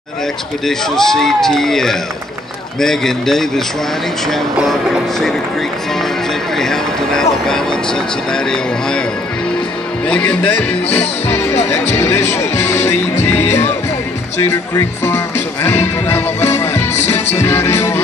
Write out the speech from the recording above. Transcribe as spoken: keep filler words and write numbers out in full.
Expeditious C T F. Megan Davis riding, Shamrock and Cedar Creek Farms entry, Hamilton, Alabama, and Cincinnati, Ohio. Megan Davis, Expeditious C T F, Cedar Creek Farms of Hamilton, Alabama, and Cincinnati, Ohio.